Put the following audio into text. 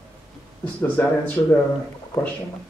Does that answer the question?